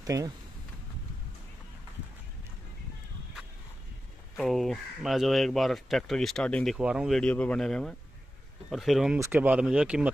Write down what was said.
हैं। तो मैं जो है एक बार ट्रैक्टर की स्टार्टिंग दिखवा रहा हूँ, वीडियो पे बने रहे मैं, और फिर हम उसके बाद में जो है कीमत।